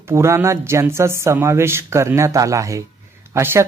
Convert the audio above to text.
पुराणात ज्यांचा समावेश करण्यात आला आहे अशा.